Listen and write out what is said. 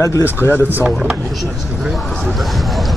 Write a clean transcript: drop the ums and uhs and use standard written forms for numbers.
مجلس قيادة ثورة.